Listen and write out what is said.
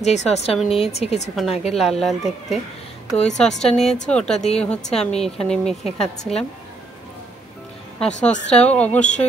যেই সসটা আমি নিয়েছি কিছুক্ষণ আগে, লাল লাল দেখতে, তো ওই সসটা নিয়েছি, ওটা দিয়ে হচ্ছে আমি এখানে মেখে খাচ্ছিলাম। আর সসটাও অবশ্যই।